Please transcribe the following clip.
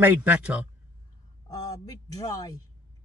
Made better? A bit dry.